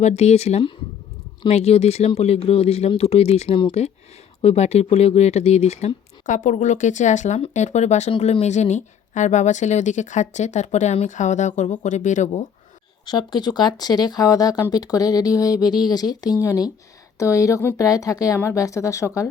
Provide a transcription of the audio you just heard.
আবার দিয়েছিলাম, ম্যাগিও দিয়েছিলাম, পোলিও গুঁড়োও দিয়েছিলাম, দুটোই দিয়েছিলাম ওকে। ওই বাটির পোলিও গুঁড়োটা দিয়ে দিয়েছিলাম। কাপড়গুলো কেচে আসলাম, এরপরে বাসনগুলো মেজে নিই। আর বাবা ছেলে ওদিকে খাচ্ছে, তারপরে আমি খাওয়া দাওয়া করবো, করে বেরোবো। সব কিছু কাজ সেরে খাওয়া দাওয়া কমপ্লিট করে রেডি হয়ে বেরিয়ে গেছি তিনজনেই। তো এইরকমই প্রায় থাকে আমার ব্যস্ততার সকাল।